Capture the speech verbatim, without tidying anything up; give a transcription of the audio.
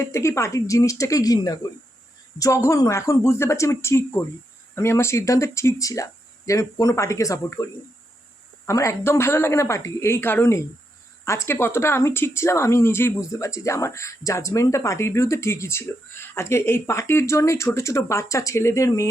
থেকেই পার্টির জিনিসটাকেই ঘৃণা করি, জঘন্য। এখন বুঝতে পারছি আমি ঠিক করি, আমি আমার সিদ্ধান্তে ঠিক ছিলাম যে আমি কোনো পার্টিকে সাপোর্ট করিনি। আমার একদম ভালো লাগে না পার্টি, এই কারণেই। আজকে কতটা আমি ঠিক ছিলাম আমি নিজেই বুঝতে পারছি যে আমার জাজমেন্টটা পার্টির বিরুদ্ধে ঠিকই ছিল। আজকে এই পার্টির জন্যেই ছোটো ছোটো বাচ্চা ছেলেদের, মেয়ে।